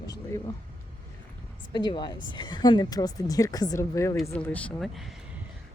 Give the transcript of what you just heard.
Можливо. Сподіваюся, вони просто дірку зробили і залишили.